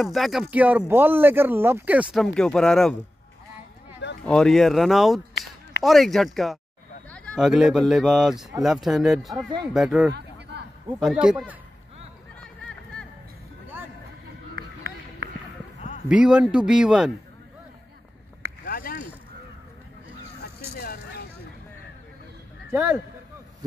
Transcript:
Backup किया और ball लेकर लब के स्टंप के ऊपर अरब, और ये रन आउट और एक झटका। अगले बल्लेबाज left handed batter Ankit. B1 to B1। चल।